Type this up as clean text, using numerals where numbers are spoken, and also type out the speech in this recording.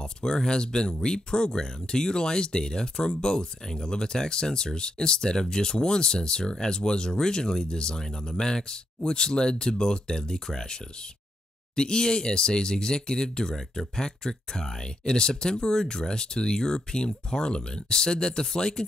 Software has been reprogrammed to utilize data from both angle of attack sensors instead of just one sensor as was originally designed on the MAX, which led to both deadly crashes. The EASA's executive director, Patrick Ky, in a September address to the European Parliament, said that the flight